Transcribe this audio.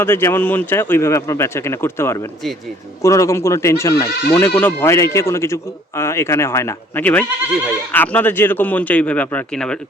আপনাদের যেমন মন চায় ওইভাবে আপনার বেচা কেনা করতে পারবেন। জি জি জি। কোনো রকম কোনো টেনশন নাই, মনে কোনো ভয় রেখে কোনো কিছু এখানে হয় না, নাকি ভাই? জি ভাইয়া। আপনাদের যেরকম মন চায় ওইভাবে আপনারা কেনা।